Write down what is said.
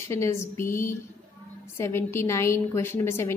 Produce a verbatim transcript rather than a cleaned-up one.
Option is B. seventy-nine, question number seven.